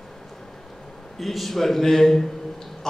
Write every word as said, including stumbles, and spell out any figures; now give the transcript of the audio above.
ईश्वर ने।